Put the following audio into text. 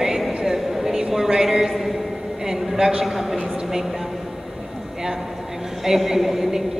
Right? We need more writers and production companies to make them. Yeah, I agree with you. Thank you.